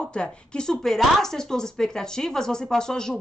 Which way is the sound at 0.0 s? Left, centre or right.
Centre.